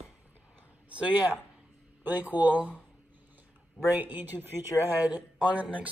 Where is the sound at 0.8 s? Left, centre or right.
Right.